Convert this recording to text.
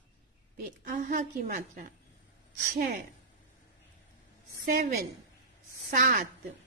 पे आहा की मात्रा 6, 7 7।